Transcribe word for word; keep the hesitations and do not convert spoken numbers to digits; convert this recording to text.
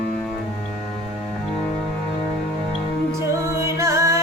জোনা।